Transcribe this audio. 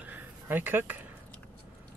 Right, Cook?